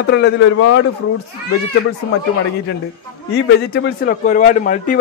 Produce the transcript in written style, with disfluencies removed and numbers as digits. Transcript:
മാത്രമല്ല, ഇതിൽ ഒരുപാട് ഫ്രൂട്ട്സ്, വെജിറ്റബിൾസും മറ്റും അടങ്ങിയിട്ടുണ്ട്. ഈ വെജിറ്റബിൾസിലൊക്കെ ഒരുപാട് മൾട്ടി